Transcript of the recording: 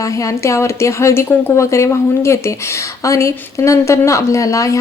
आहे आणि त्यावरती हळदी कुंकू वगैरे वाहून घेते आणि नंतर ना आपल्याला ह्या.